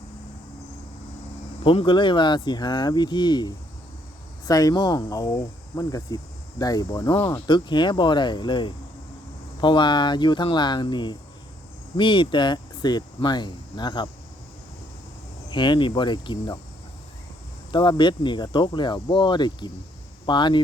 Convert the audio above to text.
ผมก็เลยว่าสิหาวิธีใส่มองเอา มันก็สิได้บ่น้อ ตึกแหบ่ได้เลย เพราะว่าอยู่ทางล่างนี่มีแต่เศษไม้นะครับ แหนี่บ่ได้กินดอก แต่ว่าเบ็ดนี่ก็ตกแล้วบ่ได้กิน ปลานี่